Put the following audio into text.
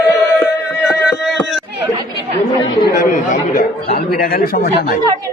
ঝাল পিঠা খালি সমস্যা নাই।